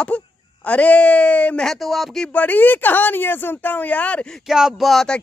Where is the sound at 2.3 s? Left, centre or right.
Left.